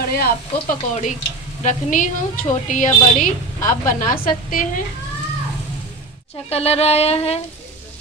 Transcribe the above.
बड़े आपको पकौड़ी रखनी हो, छोटी या बड़ी, आप बना सकते हैं। अच्छा कलर आया है।